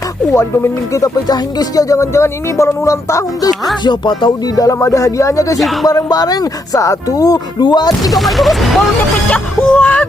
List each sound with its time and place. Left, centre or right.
0.3 s speech: left
3.8 s music: left
4.6 s speech: left
5.5 s speech: centre
6.1 s speech: left
8.1 s speech: centre
9.7 s speech: left